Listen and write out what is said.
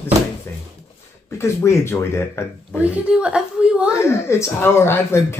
The same thing. Because we enjoyed it. And we can do whatever we want. Yeah, it's our advent